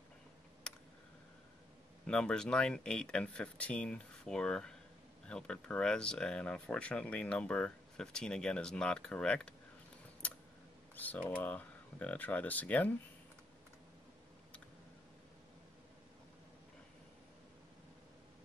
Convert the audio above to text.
Numbers 9, 8, and 15 for Hilbert Perez, and unfortunately number 15 again is not correct. So we're going to try this again.